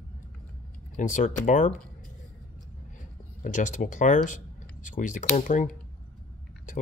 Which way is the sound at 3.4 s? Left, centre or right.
Left.